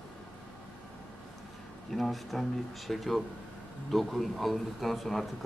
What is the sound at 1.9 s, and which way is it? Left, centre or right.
A man's voice, centre.